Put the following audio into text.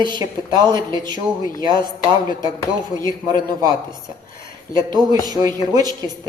Ще питали, для чого я ставлю так довго їх маринуватися. Для того, що огірочки